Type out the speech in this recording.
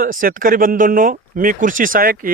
शेतकरी बंधूंनो, मी कृषी सहाय्यक.